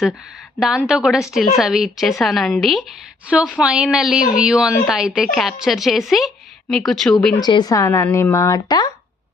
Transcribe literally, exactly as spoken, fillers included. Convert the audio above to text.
దాంతో కూడా స్టిల్స్ అవి ఇచ్చేసానండి. So finally view అంతా అయితే క్యాప్చర్ చేసి మీకు చూపించేసాను అన్నమాట.